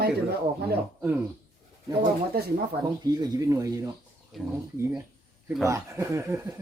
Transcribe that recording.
จนว่าออกมาแล้ว เออ แต่ว่าหัวแต่สิมาฝัน ของผีก็สิเป็นหน่วยอยู่เนาะของผีไหมคิดว่า